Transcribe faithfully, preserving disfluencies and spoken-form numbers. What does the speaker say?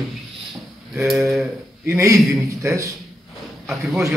Ε, είναι ήδη νικητές, ακριβώς.